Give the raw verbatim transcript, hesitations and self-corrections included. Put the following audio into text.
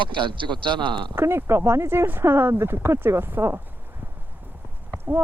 밖에 안 찍었잖아. 그니까 많이 찍을 줄 알았는데 두 컷 찍었어.